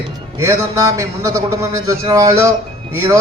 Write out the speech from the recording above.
ఏదున్నా మీ ఉన్నత కుటుంబం నుంచి వచ్చిన వాళ్ళు ఈ రోజు.